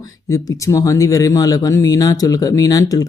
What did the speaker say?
ఇది పిచ్చి మొహంది, వెర్రిమాలకు అని మీనాని.